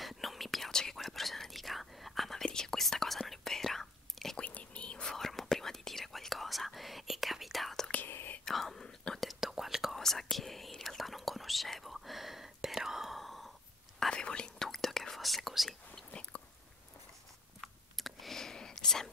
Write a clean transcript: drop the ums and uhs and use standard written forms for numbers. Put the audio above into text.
Non mi piace che quella persona dica ah ma vedi che questa cosa non è vera, e quindi mi informo prima di dire qualcosa. È capitato che ho detto qualcosa che in realtà non conoscevo, però avevo l'intuito che fosse così, ecco. Sempre.